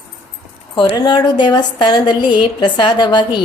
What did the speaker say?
ಹೊರನಾಡು ದೇವಸ್ಥಾನದಲ್ಲಿ ಪ್ರಸಾದವಾಗಿ.